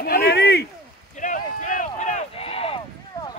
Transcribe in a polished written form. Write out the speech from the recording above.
Come on, Eddie! Get out, get out, get out!